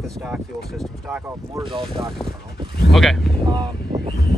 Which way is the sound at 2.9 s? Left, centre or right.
Centre.